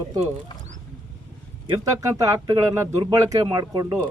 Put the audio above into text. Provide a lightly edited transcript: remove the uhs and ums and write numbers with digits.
ಮತ್ತು ಇರ್ತಕ್ಕಂಥ ಆಕ್ಟ್ಗಳನ್ನು ದುರ್ಬಳಕೆ ಮಾಡಿಕೊಂಡು.